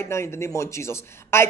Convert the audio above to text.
Now in the name of Jesus. I